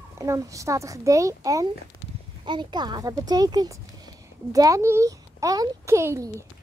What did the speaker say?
En dan staat er D, N en K. Dat betekent Danny en Kaylee.